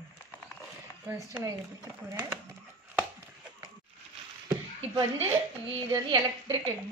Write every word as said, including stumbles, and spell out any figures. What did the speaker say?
First நான் இதை பிரிக்க போகிறேன். இப்போ வந்து இது வந்து எலக்ட்ரிக்.